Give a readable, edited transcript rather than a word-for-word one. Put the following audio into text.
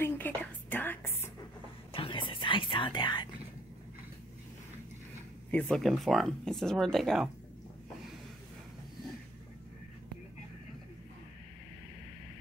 And get those ducks. Tonka says, I saw that. He's looking for them. He says, where'd they go?